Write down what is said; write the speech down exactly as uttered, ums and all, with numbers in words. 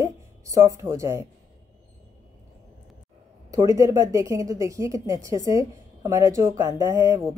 Soft हो जाए। थोड़ी देर बाद देखेंगे तो देखिए कितने अच्छे से हमारा जो कांदा है वो।